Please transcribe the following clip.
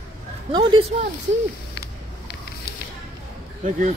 No, this one. See. Thank you.